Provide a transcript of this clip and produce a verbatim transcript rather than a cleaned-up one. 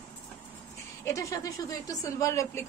এটার সাথে শুধু একটু সিলভার রেপ্লিকা।